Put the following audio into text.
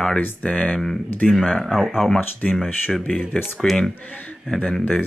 R is the dimmer, how much dimmer should be the screen, and then there